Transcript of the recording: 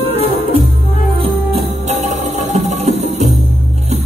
(no speech)